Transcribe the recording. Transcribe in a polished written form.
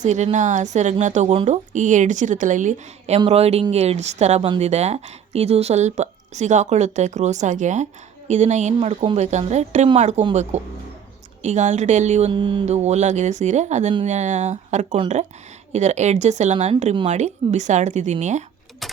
ಸೀರೆನ ಸೆರಗನ್ನ ತೊಗೊಂಡು ಈ ಎಡ್ಜ್ ಇರುತ್ತಲ್ಲ, ಇಲ್ಲಿ ಎಂಬ್ರಾಯ್ಡಿಂಗ್ ಎಡ್ಜ್ ಥರ ಬಂದಿದೆ, ಇದು ಸ್ವಲ್ಪ ಸಿಗಾಕೊಳ್ಳುತ್ತೆ ಕ್ರೋಸಾಗೆ. ಇದನ್ನು ಏನು ಮಾಡ್ಕೊಬೇಕಂದ್ರೆ ಟ್ರಿಮ್ ಮಾಡ್ಕೊಬೇಕು. ಈಗ ಆಲ್ರೆಡಿ ಅಲ್ಲಿ ಒಂದು ಓಲಾಗಿದೆ ಸೀರೆ, ಅದನ್ನು ಹರ್ಕೊಂಡ್ರೆ ಇದರ ಎಡ್ಜಸ್ ಎಲ್ಲ ನಾನು ಟ್ರಿಮ್ ಮಾಡಿ ಬಿಸಾಡ್ತಿದ್ದೀನಿ.